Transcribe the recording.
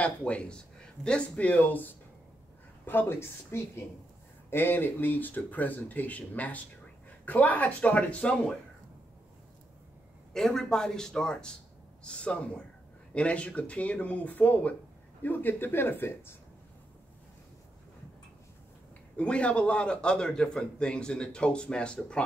Pathways. This builds public speaking and it leads to presentation mastery. Clyde started somewhere. Everybody starts somewhere. And as you continue to move forward, you'll get the benefits. And we have a lot of other different things in the Toastmaster process.